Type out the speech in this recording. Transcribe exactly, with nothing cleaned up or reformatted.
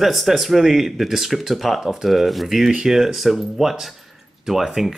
That's, that's really the descriptive part of the review here. So what do I think